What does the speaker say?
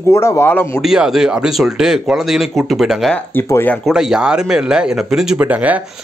கூட வாழ முடியாது அப்படின்னு சொல்லிட்டு குழந்தைகளையும் கூப்பிட்டு போயிட்டாங்க. இப்போ என் கூட யாருமே இல்லை, என்னை பிரிஞ்சு போயிட்டாங்க.